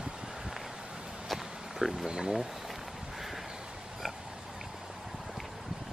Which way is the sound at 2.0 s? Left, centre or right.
Right.